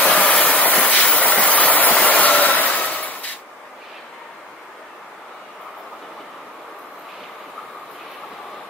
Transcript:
(no speech)